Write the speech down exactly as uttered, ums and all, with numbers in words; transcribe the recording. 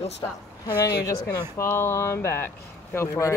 You'll stop. And then you're just gonna fall on back. Go for it.